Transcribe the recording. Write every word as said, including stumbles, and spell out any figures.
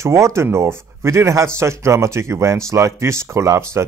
Toward the north, we didn't have such dramatic events like this collapse that